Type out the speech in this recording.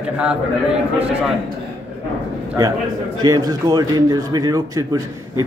Second half, and they really pushed us on. Yeah, James's goal then, there's a bit of luck to it, but it